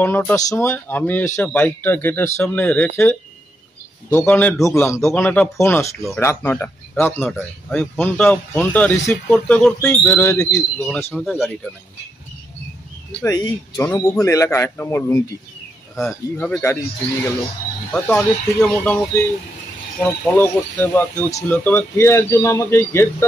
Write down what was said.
9টার সময় আমি এসে বাইকটা গেটের সামনে রেখে দোকানে ঢুকলাম। দোকানে একটা ফোন আসলো রাত 9টা। রাত 9টায়। আমি ফোনটা রিসিভ করতে করতেই বের হয়ে দেখি দোকানের সামনে গাড়িটা নেই। এই জনবহুল এলাকা 1 নম্বর রুমটি, হ্যাঁ, এইভাবে গাড়ি চুরি গেল। হয়তো আগের থেকে মোটামুটি কোনো ফলো করতে বা কেউ ছিল, তবে কে একজন আমাকে এই গেটটা।